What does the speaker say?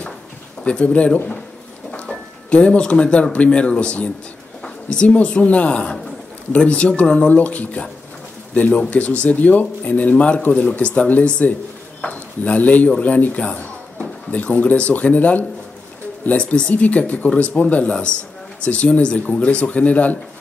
De febrero, queremos comentar primero lo siguiente. Hicimos una revisión cronológica de lo que sucedió en el marco de lo que establece la Ley Orgánica del Congreso General, la específica que corresponde a las sesiones del Congreso General.